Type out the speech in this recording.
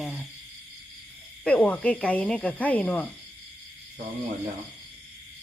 ไปออกไกลๆ นี่ก็ไคเนาะ สองงวดแล้ว